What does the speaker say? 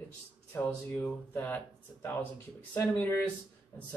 It tells you that it's 1,000 cubic centimeters, and